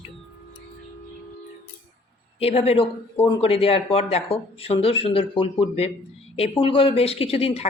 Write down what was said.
এভাবে রোপণ করে দেওয়ার পর দেখো সুন্দর সুন্দর ফুল ফুটবে। এই ফুলগুলো বেশ কিছুদিন।